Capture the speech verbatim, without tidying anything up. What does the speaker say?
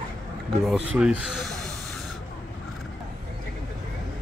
Groceries.